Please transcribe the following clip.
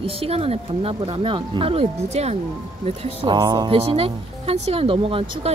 이 시간 안에 반납을 하면 하루에 무제한을 탈 수가 있어. 대신에 1시간 넘어간 추가.